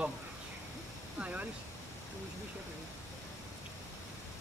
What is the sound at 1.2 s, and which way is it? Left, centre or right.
Speech, right.